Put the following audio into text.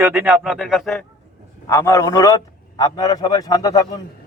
দিনে আপনাদের কাছে আমার অনুরোধ, আপনারা সবাই শান্ত থাকুন।